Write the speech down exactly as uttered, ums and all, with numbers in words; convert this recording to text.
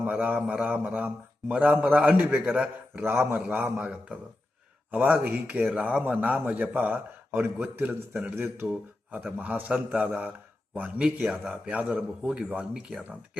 ರಾಮ ರಾಮ ರಾಮ ಮರ ಮರ ಅನ್ನಿಬೇಕಾರೆ ರಾಮ ರಾಮ ಆಗತ್ತದು. ಅವಾಗ ಹೀಗೆ ರಾಮ ನಾಮ ಜಪ ಅವನಿಗೆ ಗೊತ್ತಿಲ್ಲದಂತೆ ನಡೆದಿತ್ತು. ಆತ ಮಹಾಸಂತ ಆದ, ವಾಲ್ಮೀಕಿ ಆದ, ವ್ಯಾಧರಬ ಹೋಗಿ ವಾಲ್ಮೀಕಿ ಆದ ಅಂತ.